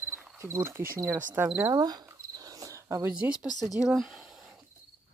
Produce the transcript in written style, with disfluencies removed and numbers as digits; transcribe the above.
Фигурки еще не расставляла. А вот здесь посадила.